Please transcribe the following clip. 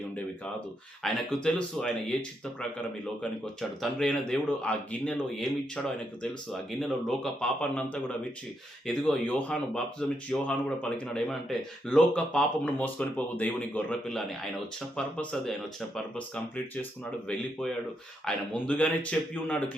ఉండేవి కాదు. ఆయనకు తెలుసు ఆయన ఏ చిత్త ప్రకారం ఈ లోకానికి వచ్చాడు. తండ్రి అయిన దేవుడు ఆ గిన్నెలో ఏమి ఇచ్చాడో ఆయనకు తెలుసు. ఆ గిన్నెలో లోక పాపాన్నంతా కూడా విచ్చి, ఎదిగో యోహాను బాప్తిజం ఇచ్చి యోహాను కూడా పలికినాడు ఏమంటే, లోక పాపమును మోసుకొని పోవు దేవుని గొర్రెపిల్ల అని. ఆయన వచ్చిన పర్పస్ అది. ఆయన వచ్చిన పర్పస్ కంప్లీట్ చేసుకున్నాడు, వెళ్ళిపోయాడు. ఆయన ముందుగానే చెప్పి ఉన్నాడు.